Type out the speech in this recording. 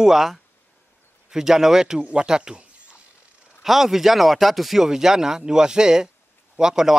Vijana wetu watatu. Hawa vijana watatu sio vijana, ni wazee wako na.